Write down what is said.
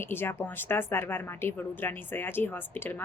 ઈજા પહોંચતા સારવાર માટે વડોદરાની સયાજી હોસ્પિટલમાં.